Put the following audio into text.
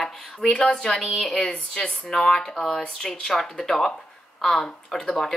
Weight loss journey is just not a straight shot to the top or to the bottom.